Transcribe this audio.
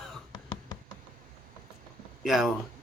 You know,